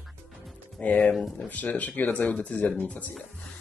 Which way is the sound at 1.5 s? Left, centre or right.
Left.